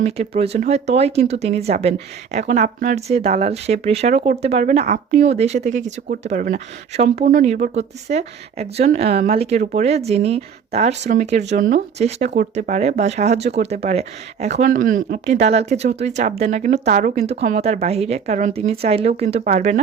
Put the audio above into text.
শ্রমিকের প্রয়োজন হয় তয় কিন্তু তিনি যাবেন। এখন আপনার যে দালাল সে প্রেশারও করতে পারবে না, আপনিও দেশে থেকে কিছু করতে পারবেন না। সম্পূর্ণ নির্ভর করতেছে একজন মালিকের উপরে, যিনি তার শ্রমিকের জন্য চেষ্টা করতে পারে বা সাহায্য করতে পারে। এখন আপনি দালালকে যতই চাপ দেন না কেন তারও কিন্তু ক্ষমতার বাহিরে, কারণ তিনি চাইলেও কিন্তু পারবে না।